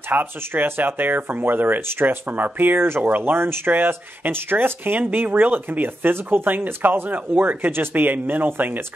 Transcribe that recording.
Types of stress out there, from whether it's stress from our peers or a learned stress. And stress can be real. It can be a physical thing that's causing it, or it could just be a mental thing that's